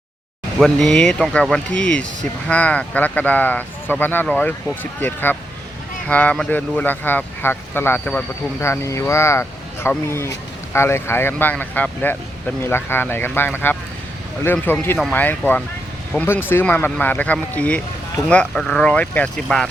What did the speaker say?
วันนี้ตรงกับวันที่ 15 กรกฎาคม 2567 ครับ พามาเดินดูราคาผักตลาดจังหวัดปทุมธานีว่าเขามีอะไรขายกันบ้างนะครับ และจะมีราคาไหนกันบ้างนะครับ เริ่มชมที่หน่อไม้กันก่อน ผมเพิ่งซื้อมาหมาดๆเลยครับเมื่อกี้ถุงละ180 บาท